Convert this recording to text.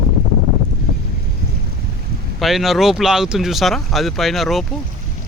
పైన రోపు లాగుతుంది చూసారా, అది పైన రోపు.